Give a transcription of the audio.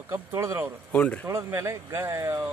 ಕಬ್ಬು ತುಳಿದ್ರು ಅವರು. ಹ್ಞೂ ರೀ. ತುಳಿದ ಮೇಲೆ.